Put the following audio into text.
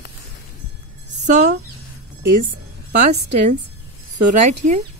Saw is past tense, so write here.